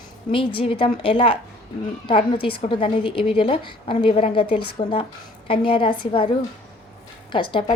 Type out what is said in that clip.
మీ జీవితం ఎలా టర్న్ తీసుకుంటుంది అనేది ఈ వీడియోలో మనం వివరంగా తెలుసుకుందాం. కన్యారాశి వారు కష్టపడి.